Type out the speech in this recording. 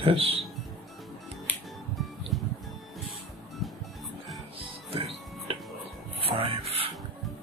This, 5.